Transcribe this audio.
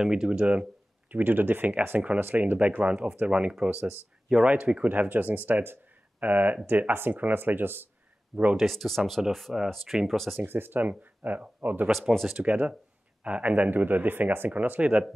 We do the diffing asynchronously in the background of the running process. You're right, we could have just instead asynchronously just wrote this to some sort of stream processing system or the responses together, and then do the diffing asynchronously. That